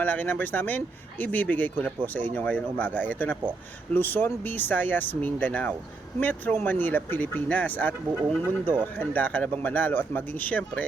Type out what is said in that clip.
Lucky numbers namin, ibibigay ko na po sa inyo ngayon umaga. Ito na po, Luzon, Visayas, Mindanao, Metro Manila, Pilipinas at buong mundo. Handa ka na bang manalo at maging syempre